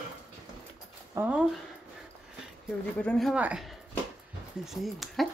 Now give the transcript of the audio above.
Og kan vi lige gå den her vej. Jeg sige hej.